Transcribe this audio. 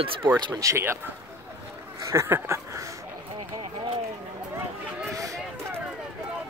Sportsmanship.